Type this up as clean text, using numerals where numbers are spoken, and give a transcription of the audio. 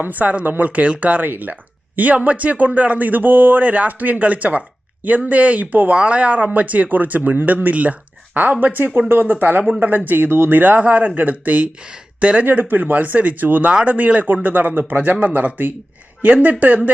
സംസാരം നമ്മൾ കേൾക്കാറേയില്ല. ഈ അമ്മച്ചിയെ കൊണ്ട് നടന്ന് ഇതുപോലെ രാഷ്ട്രീയം കളിച്ചവർ എന്തേ ഇപ്പോൾ വാളയാർ അമ്മച്ചിയെക്കുറിച്ച് മിണ്ടുന്നില്ല? ആ അമ്മച്ചിയെ കൊണ്ടുവന്ന് തലമുണ്ടനം ചെയ്തു, നിരാഹാരം കെടുത്തി, തെരഞ്ഞെടുപ്പിൽ മത്സരിച്ചു, നാട് നീളെ കൊണ്ട് നടന്ന് പ്രചരണം നടത്തി. എന്നിട്ട് എന്തേ?